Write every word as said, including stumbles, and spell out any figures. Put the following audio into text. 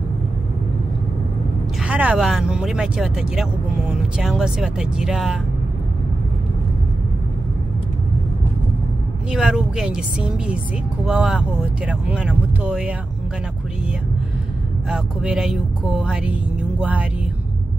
Hari abantu muri make batagira ubumuntu cyangwa se batagira niba ari ubwenge simbizi, kuba wahohotera umwana mutoya ungana kuriya, ah, kubera yuko hari inyungu ahari.